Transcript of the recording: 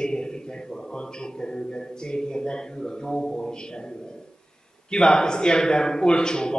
Cégér fityekből a kancsó kerülget, cégér nekül a jó bor is elülhet. Kivált az érdem olcsó.